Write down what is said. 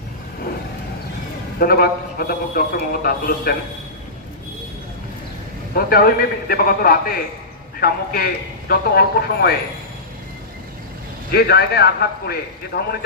ধন্যবাদ অধ্যাপক ডক্টর মোহাম্মদ তাজুল হোসেন। গত 13ই মে দিবাগত রাতে সাম্যকে যত অল্প সময়ে যে জায়গায় আঘাত করে, যে ধমনীতে।